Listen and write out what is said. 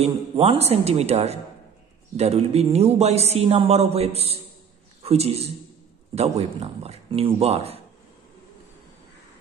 In 1 centimeter there will be nu by c number of waves, which is the wave number, nu bar.